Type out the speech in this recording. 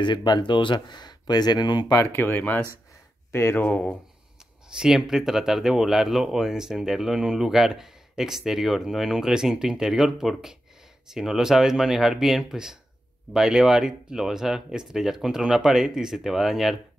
Ser baldosa, puede ser en un parque o demás, pero siempre tratar de volarlo o de encenderlo en un lugar exterior, no en un recinto interior, porque si no lo sabes manejar bien, pues va a elevar y lo vas a estrellar contra una pared y se te va a dañar.